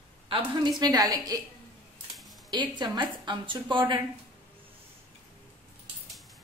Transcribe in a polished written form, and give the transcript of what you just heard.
अब हम इसमें डालेंगे 1 चम्मच अमचूर पाउडर।